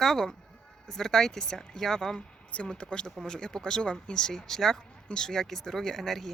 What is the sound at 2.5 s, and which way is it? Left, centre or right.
Speech, left.